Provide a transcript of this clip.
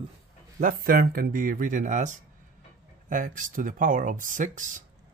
Left term can be written as x to the power of 6.